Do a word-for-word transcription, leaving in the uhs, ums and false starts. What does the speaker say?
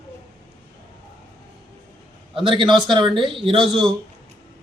అందరికీ నమస్కారం అండి. ఈరోజు.